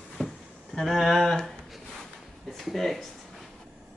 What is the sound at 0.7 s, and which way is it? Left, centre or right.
Speech, centre.